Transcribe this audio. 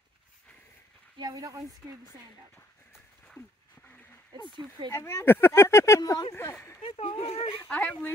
Yeah, we don't want to screw the sand up. It's too pretty. Everyone step in one foot. It's hard. I have